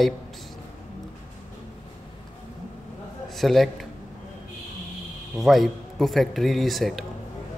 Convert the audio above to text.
Select wipe to factory reset.